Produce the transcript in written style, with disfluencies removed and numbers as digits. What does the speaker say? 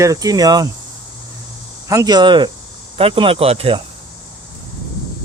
그대로 끼면 한결 깔끔할 것 같아요.